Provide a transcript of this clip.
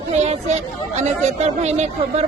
થયા છે અને ચૈતરભાઈને ખબર.